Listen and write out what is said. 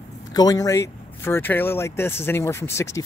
Going rate for a trailer like this is anywhere from 60.